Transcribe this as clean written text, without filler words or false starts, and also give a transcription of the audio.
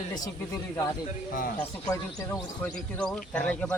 ಇಲ್ಲಿ ಸಿಕ್ಕಿದ್ರಿ ಇದು ಅದೇ ಹೆಸರು ಕೊಯ್ದಿಟ್ಟಿದ್ದವು, ಉದ್ದು ಕೊಯ್ದಿಟ್ಟಿದ್ದವು, ತರಲಿಕ್ಕೆ.